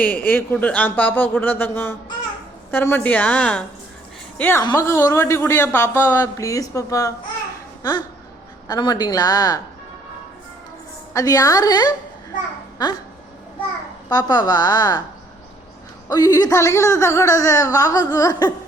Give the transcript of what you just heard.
ஏ குடு, ஆ பாப்பா குடுற தங்கம். தரமாட்டியா? ஏ அம்மாவுக்கு ஒரு வாட்டி குடியா பாப்பாவா, ப்ளீஸ் பாப்பா. ஆ தரமாட்டிங்களா? அது யாரு? ஆ பாப்பாவா? ஐயோ, தலைகீழ தங்கக்கூடாது பாப்பாக்கு.